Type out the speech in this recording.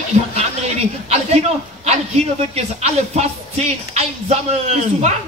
Ich habe eine andere Idee. Alle Kino wird jetzt alle fast 10 einsammeln. Bist du wahnsinnig?